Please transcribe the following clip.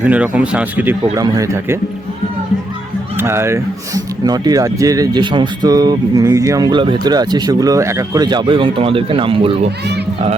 বিভিন্ন রকম সাংস্কৃতিক প্রোগ্রাম হয়ে থাকে। আর 9টি রাজ্যের যে সমস্ত মিউজিয়ামগুলো ভেতরে আছে সেগুলো এক এক করে যাবো এবং তোমাদেরকে নাম বলবো। আর